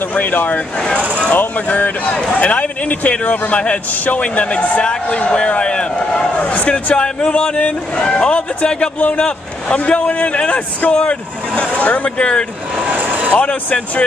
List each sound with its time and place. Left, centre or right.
0.1 s speech: left
0.7 s speech: centre
1.7 s speech: left
6.3 s speech: left
13.0 s vehicle: right
13.3 s speech: left